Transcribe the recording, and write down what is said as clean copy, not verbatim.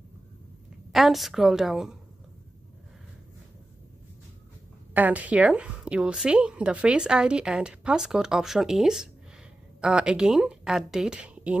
and scroll down. And here you will see the Face ID and passcode option is again added in.